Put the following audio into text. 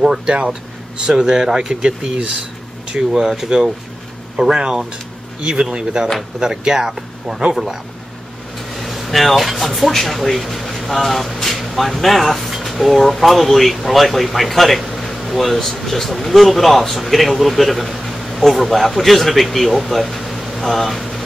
Worked out so that I could get these to go around evenly without a gap or an overlap. Now, unfortunately, my math, or probably more likely my cutting, was just a little bit off, so I'm getting a little bit of an overlap, which isn't a big deal, but